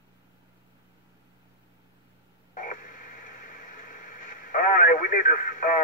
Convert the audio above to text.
All right, we need to